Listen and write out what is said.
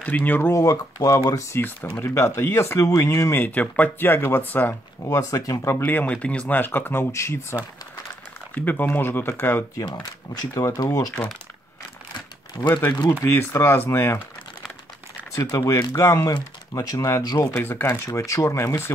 Тренировок Power System. Ребята, если вы не умеете подтягиваться, у вас с этим проблемы, и ты не знаешь, как научиться, тебе поможет вот такая вот тема. Учитывая того, что в этой группе есть разные цветовые гаммы, начиная от желтой и заканчивая черной. Мы